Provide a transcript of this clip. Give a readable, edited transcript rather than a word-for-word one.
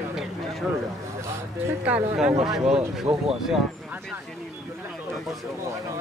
Suav huam xwb.